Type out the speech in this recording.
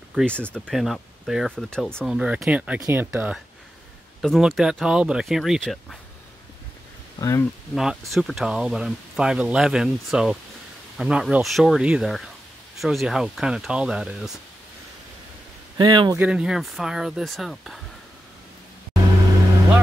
Greases the pin up there for the tilt cylinder. I can't, doesn't look that tall, but I can't reach it. I'm not super tall, but I'm 5'11", so I'm not real short either. Shows you how kind of tall that is. And we'll get in here and fire this up. All